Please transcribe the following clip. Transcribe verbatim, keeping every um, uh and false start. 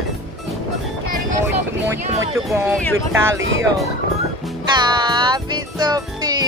Muito, muito, muito bom. O Júlio tá ali, ó. Ave, Sofia!